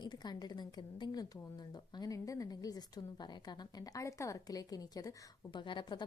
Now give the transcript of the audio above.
ഇത് കണ്ടിട്ട് നിങ്ങൾക്ക് എന്തെങ്കിലും തോന്നുന്നുണ്ടോ? അങ്ങനെ ഉണ്ടെന്നുണ്ടെങ്കിൽ ജസ്റ്റ് ഒന്ന് പറയാം, കാരണം എന്റെ അടുത്ത വർക്കിലേക്ക് എനിക്കത് ഉപകാരപ്രദം.